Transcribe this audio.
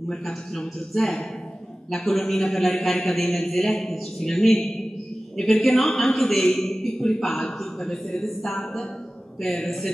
Un mercato a chilometro zero, la colonnina per la ricarica dei mezzi elettrici, finalmente, e perché no anche dei piccoli palchi per le sere d'estate, per